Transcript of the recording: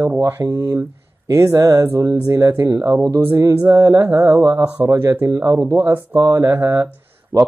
الرحيم. إذا زلزلت الأرض زلزالها وأخرجت الأرض أثقالها.